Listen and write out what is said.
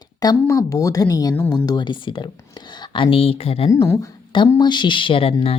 ತಮ್ಮ ಬೋಧನೆಯನ್ನು ಮುಂದುವರಿಸಿದರು. ಅನೇಕರನ್ನು ತಮ್ಮ ಶಿಷ್ಯರನ್ನಾಗಿ.